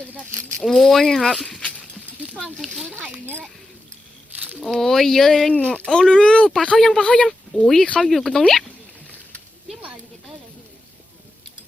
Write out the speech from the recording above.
โอ้ยครับ พี่ฟังกูถ่ายอย่างเงี้ยแหละ โอ้ยเยอะเลยโอ้เร็วๆปลาเข้ายังปลาเข้ายังโอ้ยเขาอยู่กันตรงเนี้ย ที่เหมือน alligator เลยพี่